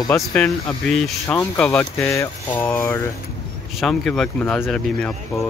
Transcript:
बस फ्रेंड अभी शाम का वक्त है और शाम के वक्त मनाज़िर अभी मैं आपको।